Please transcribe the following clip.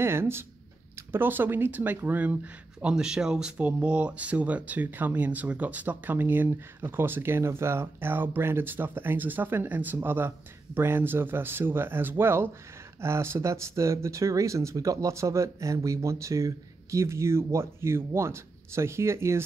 But also we need to make room on the shelves for more silver to come in. So we've got stock coming in, of course, again, of our branded stuff, the Einsley stuff, and some other brands of silver as well. So that's the two reasons. We've got lots of it and we want to give you what you want. So here is